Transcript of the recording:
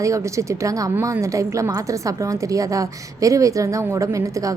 ராதிகா பிடிச்சி திட்டுறாங்க. அம்மா அந்த டைமுக்குலாம் மாத்திரை சாப்பிடுவாங்க தெரியாதா, வெறும் வயிற்றுல இருந்தால் உங்கள் உடம்பு என்னத்துக்காக?